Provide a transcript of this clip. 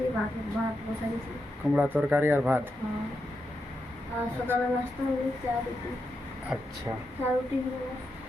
ভাত বসাইছি। কুমড়া তরকারি আর ভাত। হ্যাঁ, আর সকালে নাস্তা হলো চা রুটি। আচ্ছা। চা রুটি হলো।